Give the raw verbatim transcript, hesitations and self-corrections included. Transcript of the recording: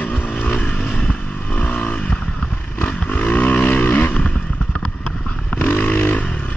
(no speech)